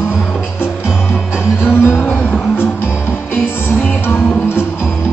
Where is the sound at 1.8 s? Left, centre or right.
Left.